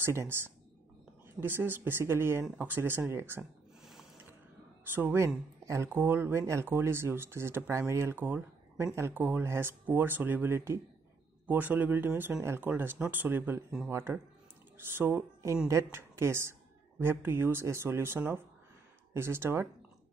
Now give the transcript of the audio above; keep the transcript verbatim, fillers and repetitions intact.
Oxidants. This is basically an oxidation reaction. So when alcohol when alcohol is used, this is the primary alcohol. When alcohol has poor solubility, poor solubility means when alcohol does not soluble in water. So in that case we have to use a solution of, this is the what?